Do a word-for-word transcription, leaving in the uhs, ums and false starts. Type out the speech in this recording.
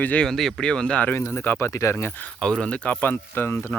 விஜய் வந்து எப்படியோ வந்து அரவிந்த் வந்து காப்பாற்றிட்டாருங்க. அவர் வந்து காப்பாற்றுனதுனால.